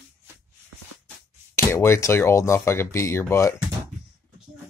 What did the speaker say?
Can't wait till you're old enough I can beat your butt.